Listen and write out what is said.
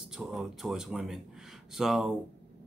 towards women. So.